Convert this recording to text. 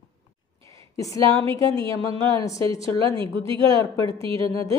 ഇസ്ലാമിക നിയമങ്ങൾ അനുസരിച്ചുള്ള നികുതികൾ ഏർപ്പെടുത്തിയിരുന്നത്.